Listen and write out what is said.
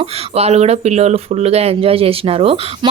వాళ్ళు కూడా పిల్లలు ఫుల్గా ఎంజాయ్ చేసినారు.